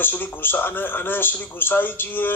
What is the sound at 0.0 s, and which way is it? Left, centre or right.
Speech, left.